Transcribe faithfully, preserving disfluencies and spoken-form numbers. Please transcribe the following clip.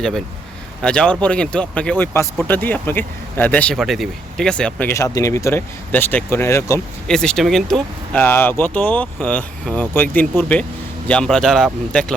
যাবেন। যাওয়ার পরে কিন্তু আপনাকে ওই পাসপোর্টটা দিয়ে আপনাকে দেশে পাঠিয়ে দিবে, ঠিক আছে? আপনাকে সাত দিনের ভিতরে দেশ ত্যাগ করেন, এরকম এই সিস্টেমে কিন্তু গত কয়েকদিন পূর্বে যে আমরা যারা দেখলাম।